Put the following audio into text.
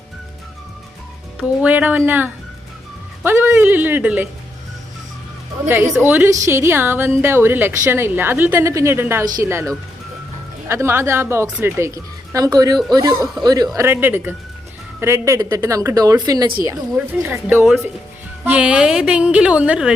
പോവേടാ പൊന്നാ. മതി മതി, ഇല്ല, ഇടല്ലേ ഗൈസ്. ഒരു ശരിയാവേണ്ട ഒരു ലക്ഷണം ഇല്ല. അതിൽ തന്നെ പിന്നെ ഇടേണ്ട ആവശ്യമില്ലല്ലോ. അത് ആ ബോക്സിലിട്ടേക്ക്. നമുക്കൊരു ഒരു ഒരു റെഡ് എടുക്ക്. റെഡ് എടുത്തിട്ട് നമുക്ക് ഡോൾഫിനെ ചെയ്യാം. ഡോൾഫിൻ. ഡോൾഫിൻ ഏതെങ്കിലും ഒന്ന്.